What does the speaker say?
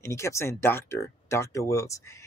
And he kept saying Doctor, Dr. Wiltz.